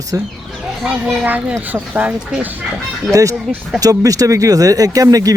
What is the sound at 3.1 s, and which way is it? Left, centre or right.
Speech, right.